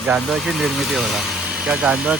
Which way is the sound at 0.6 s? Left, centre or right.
Centre.